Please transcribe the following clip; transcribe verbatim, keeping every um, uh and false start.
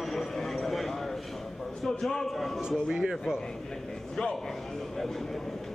Let's go, Joe. That's what we here for. Go.